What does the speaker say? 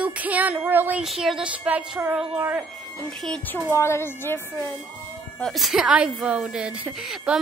You can't really hear the spectator alert in P2R. That is different. I voted. But